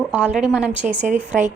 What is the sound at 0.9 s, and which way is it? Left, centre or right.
Speech, right.